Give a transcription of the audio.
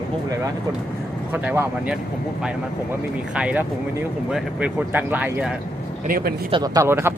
พูดเลยว่าทุกคนเข้าใจว่าวันนี้ที่ผมพูดไปมันผมก็ไม่มีใครแล้วผมวันนี้ผมเป็นคนจังไรอ่ะอันนี้ก็เป็นที่จอดรถนะครับ